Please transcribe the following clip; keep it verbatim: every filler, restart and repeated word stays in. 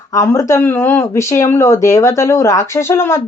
అమృతము విషయంలో దేవతలు రాక్షసుల మధ్య.